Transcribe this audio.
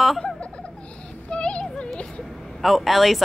Oh, Ellie's